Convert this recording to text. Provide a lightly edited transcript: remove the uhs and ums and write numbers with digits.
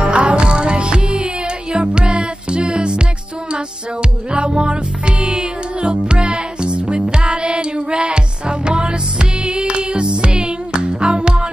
I wanna hear your breath just next to my soul. I wanna feel oppressed without any rest. I wanna see you sing. I wanna.